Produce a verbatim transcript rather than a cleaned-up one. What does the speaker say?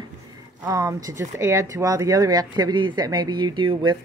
um, to just add to all the other activities that maybe you do with